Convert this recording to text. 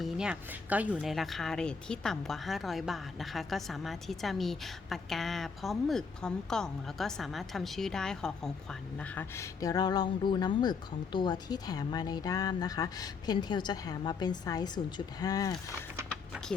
นี้เนี่ยก็อยู่ในราคา rate ที่ต่ำกว่า 500 บาทนะคะ ก็สามารถที่จะมีปากกาพร้อมหมึกพร้อมกล่อง แล้วก็สามารถทำชื่อได้ห่อของขวัญนะคะ เดี๋ยวเราลองดูน้ำหมึกของตัวที่แถมมาในด้ามนะคะ Pentel จะแถมมาเป็นไซส์ 0.5 เขียน